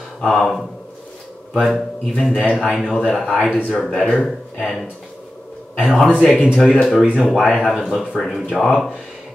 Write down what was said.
But even then, I know that I deserve better. And honestly, I can tell you that the reason why I haven't looked for a new job